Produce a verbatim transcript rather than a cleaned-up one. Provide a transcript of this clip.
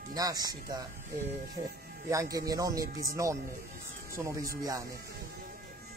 Di nascita e, e anche i miei nonni e bisnonni sono vesuviani.